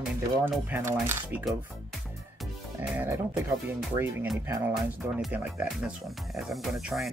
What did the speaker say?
There are no panel lines to speak of, and I don't think I'll be engraving any panel lines or anything like that in this one, as I'm going to try and